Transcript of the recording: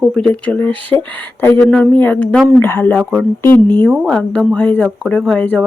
Copyright চলে এসছে। তাই জন্য আমি একদম ঢালা কন্টিনিউ একদম ভয়েস অফ করে ভয়েস ওভার।